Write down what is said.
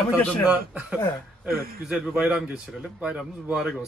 Tadında Evet. Evet, güzel bir bayram geçirelim. Bayramımız mübarek olsun.